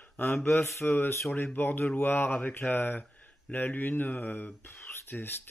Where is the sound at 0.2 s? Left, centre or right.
Left.